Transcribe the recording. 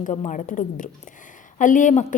ಮಾಡತೊಡಗಿದ್ರು. ಅಲ್ಲಿಯೇ ಮಕ್ಕಳಿಗೆ.